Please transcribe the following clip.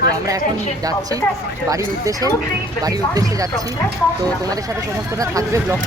তো আমরা এখন যাচ্ছি বাড়ির উদ্দেশ্যে যাচ্ছি। তো তোমাদের সাথে সমস্তটা থাকবে ব্লগ।